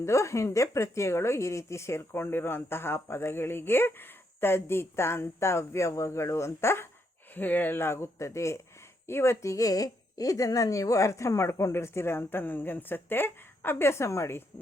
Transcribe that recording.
ಹಿಂದೆ ಪ್ರತ್ಯಯಗಳು ಈ ರೀತಿ ಸೇರಿಕೊಂಡಿರುವಂತಹ ಪದಗಳಿಗೆ ತದ್ದಿತಾಂತವ್ಯವಗಳು ಅಂತ ಹೇಳಲಾಗುತ್ತದೆ. ಇವತ್ತಿಗೆ ಇದನ್ನು ನೀವು ಅರ್ಥ ಮಾಡ್ಕೊಂಡಿರ್ತೀರ ಅಂತ ನನಗನ್ಸುತ್ತೆ. ಅಭ್ಯಾಸ ಮಾಡಿ.